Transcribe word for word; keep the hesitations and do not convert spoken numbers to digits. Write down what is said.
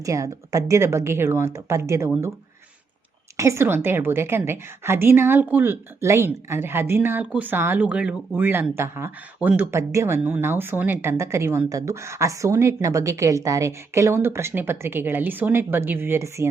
ಪದ್ಯದ ಬಗ್ಗೆ ಹೇಳುವಂಥ ಪದ್ಯದ ಒಂದು ಹೆಸರು ಅಂತ ಹೇಳ್ಬೋದು. ಯಾಕೆಂದರೆ ಹದಿನಾಲ್ಕು ಲೈನ್ ಅಂದರೆ ಹದಿನಾಲ್ಕು ಸಾಲುಗಳು ಉಳ್ಳಂತಹ ಒಂದು ಪದ್ಯವನ್ನು ನಾವು ಸೋನೆಟ್ ಅಂತ ಕರೆಯುವಂಥದ್ದು. ಆ ಸೋನೆಟ್ನ ಬಗ್ಗೆ ಕೇಳ್ತಾರೆ ಕೆಲವೊಂದು ಪ್ರಶ್ನೆ ಪತ್ರಿಕೆಗಳಲ್ಲಿ, ಸೋನೆಟ್ ಬಗ್ಗೆ ವಿವರಿಸಿ.